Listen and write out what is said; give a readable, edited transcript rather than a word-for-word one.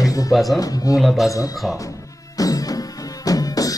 बाजं गुँला बाजं खः।